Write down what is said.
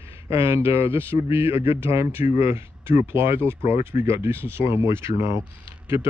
And this would be a good time to apply those products. We got decent soil moisture now. Get